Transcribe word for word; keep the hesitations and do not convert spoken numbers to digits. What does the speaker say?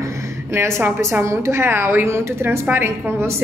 Né? Eu sou uma pessoa muito real e muito transparente com vocês.